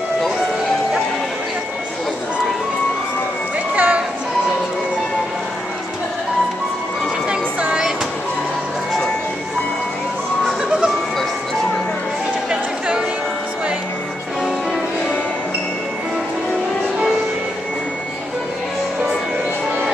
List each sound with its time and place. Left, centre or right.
3.7 s music: right
7.2 s a sound: right
12.4 s chatter: centre